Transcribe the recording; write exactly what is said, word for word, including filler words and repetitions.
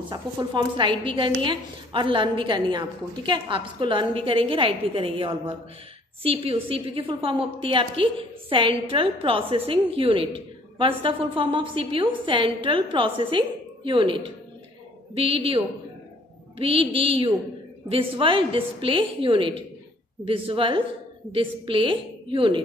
आपको full forms right भी करनी है और लर्न भी करनी है आपको, ठीक है। आप इसको लर्न भी करेंगे, राइट भी करेंगे all work. C P U, C P U की फुल फॉर्म होती है आपकी central processing unit. What's the full form of C P U? Central processing unit. V D O, V D U, visual display unit, visual display unit.